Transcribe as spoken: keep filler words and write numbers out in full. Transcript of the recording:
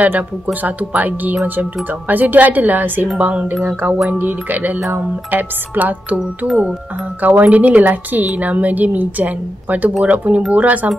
Dah pukul satu pagi macam tu tau. Lepas tu dia adalah sembang dengan kawan dia dekat dalam apps Plato tu. Uh, kawan dia ni lelaki, nama dia Mijan. Lepas tu borak punya borak sampai